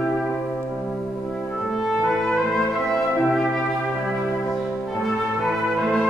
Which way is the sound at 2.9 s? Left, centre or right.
Centre.